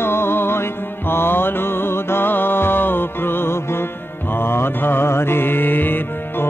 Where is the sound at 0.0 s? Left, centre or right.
Left.